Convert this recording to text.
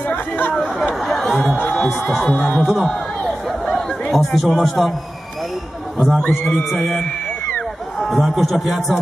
Igen, biztos forrásból tudom. Azt is olvastam. Az Ákos ne vicceljen. Az Ákos csak játsza.